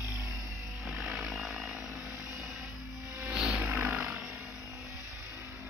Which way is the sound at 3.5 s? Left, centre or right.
Centre.